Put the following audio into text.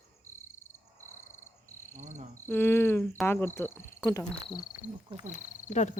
అవునా? బాగా గుర్తు. కుంటావా? ఇటు.